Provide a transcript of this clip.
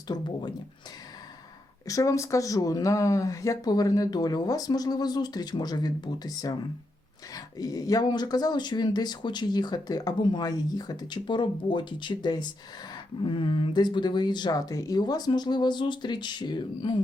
Стурбовані. Що я вам скажу, як поверне долю? У вас, можливо, зустріч може відбутися. Я вам вже казала, що він десь хоче їхати або має їхати, чи по роботі, чи десь буде виїжджати. І у вас, можлива, зустріч, ну,